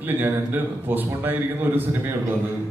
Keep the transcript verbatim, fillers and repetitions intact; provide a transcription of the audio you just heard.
ഇല്ല, ഞാൻ എന്റെ പോസ്റ്റ്പോൺ ആയിരിക്കുന്ന ഒരു സിനിമയേ ഉള്ളൂ. അത്.